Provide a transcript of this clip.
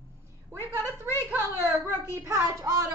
We've got a three-color rookie patch auto.